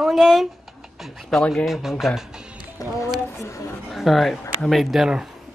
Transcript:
Game? Spelling game? Okay. All right, I made dinner.